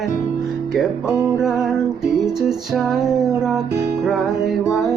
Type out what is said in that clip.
เก็บเอาแรงที่จะใช้รักใครไว้